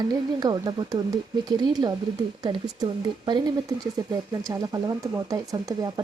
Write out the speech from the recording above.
అన్యోన్యంగా ఉండబోతుంది. మీ కెరీర్లో అభివృద్ధి కనిపిస్తుంది. పని నిమిత్తం చేసే ప్రయత్నం చాలా ఫలవంతమవుతాయి. సొంత వ్యాపారం.